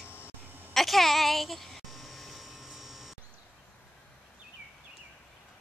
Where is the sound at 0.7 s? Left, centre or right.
Centre.